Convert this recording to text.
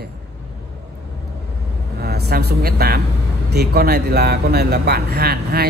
Samsung S8 thì con này là bản Hàn.